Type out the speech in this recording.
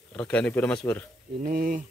Regane piro Mas Pur? Ini.